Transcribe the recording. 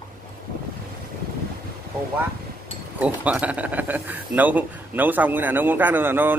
Khô quá. Khô quá. Nấu xong cái này nấu món khác đâu là nó.